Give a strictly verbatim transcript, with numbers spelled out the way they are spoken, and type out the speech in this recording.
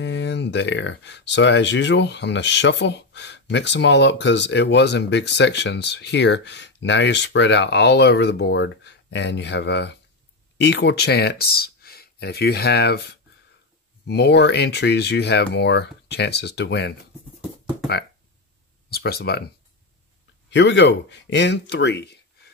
And there. So as usual, I'm gonna shuffle, mix them all up because it was in big sections here. Now you're spread out all over the board and you have a equal chance. And if you have more entries, you have more chances to win. All right, let's press the button. Here we go in three,